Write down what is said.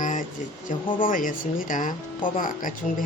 이제 호박을 였습니다. 호박 아까 준비.